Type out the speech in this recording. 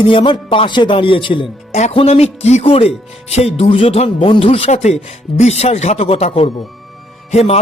তিনি আমার পাশে দাঁড়িয়েছিলেন। এখন আমি কি করে সেই দুর্যোধন বন্ধুর সাথে বিশ্বাসঘাতকতা করব? হে।